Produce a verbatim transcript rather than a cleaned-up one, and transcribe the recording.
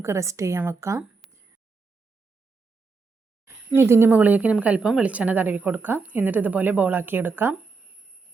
നമുക്ക് റെസ്റ്റ് ചെയ്യാൻ വെക്കാം. ഇനി ഇതിന്റെ മുകളിലേക്ക് നമുക്ക് അല്പം വെളിച്ചെണ്ണ തടവി കൊടുക്കാം. എന്നിട്ട് ഇതുപോലെ ബോളാക്കി എടുക്കാം.